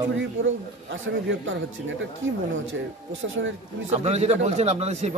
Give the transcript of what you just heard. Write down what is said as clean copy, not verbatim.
চুরির পরেও আসামি গ্রেপ্তার হচ্ছে না, এটা কি মনে হচ্ছে প্রশাসনের, পুলিশের? আপনারা যেটা বলছেন, আপনারা সেই।